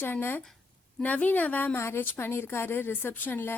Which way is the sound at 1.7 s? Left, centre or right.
Left.